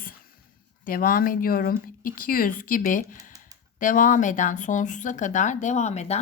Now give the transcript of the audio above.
Devam ediyorum. 200 gibi devam eden, sonsuza kadar devam eden.